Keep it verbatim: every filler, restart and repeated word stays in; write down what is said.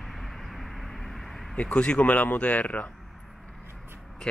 E così come la Moterra, che